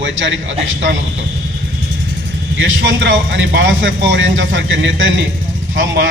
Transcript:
वैचारिक अधिष्ठान होतं. यशवंतराव आणि बाळासाहेब पवार यांच्यासारख्या नेत्यांनी हा.